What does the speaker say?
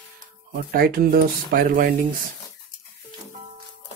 or tighten the spiral windings.